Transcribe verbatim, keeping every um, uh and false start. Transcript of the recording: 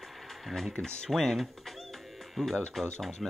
And then he can swing. Ooh, that was close. Almost missed.